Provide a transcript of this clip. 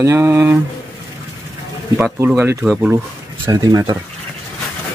40 kali 20 cm.